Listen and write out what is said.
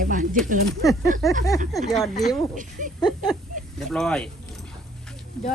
บ้านเจิม ยอดวิว เรียบร้อย